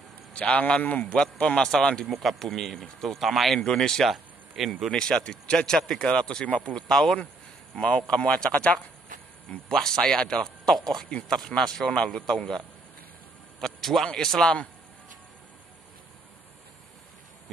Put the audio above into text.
Jangan membuat permasalahan di muka bumi ini, terutama Indonesia. Indonesia dijajah 350 tahun, mau kamu acak-acak? Mbah saya adalah tokoh internasional, lu tahu nggak? Pejuang Islam.